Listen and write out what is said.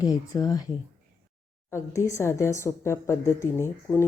घ्यायचं आहे. अगदी साध्या सोप्या पद्धतीने कुणी.